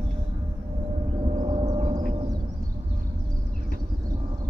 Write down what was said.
(no speech)